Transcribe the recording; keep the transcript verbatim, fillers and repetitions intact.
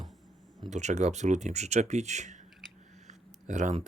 do czego absolutnie przyczepić. Rant.